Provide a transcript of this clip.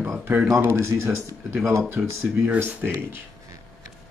About periodontal disease has developed to a severe stage.